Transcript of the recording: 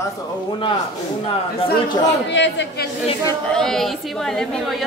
O una garrucha. Fíjese que el día que hicimos el en vivo yo